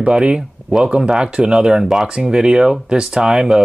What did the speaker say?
Everybody, welcome back to another unboxing video, this time of